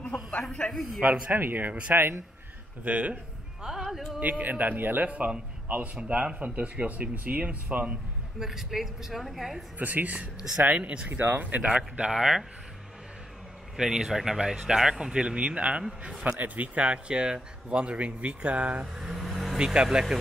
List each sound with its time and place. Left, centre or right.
0.4 s a man's voice: centre
1.3 s speech: right
2.8 s speech: right
3.6 s speech: centre
4.2 s speech: right
5.0 s speech: right
8.4 s a woman's voice: centre
9.8 s speech: right
11.1 s speech: right; by 12.4 s centre
13.7 s speech: centre
18.9 s speech: centre
19.2 s vehicle: centre
19.6 s speech: centre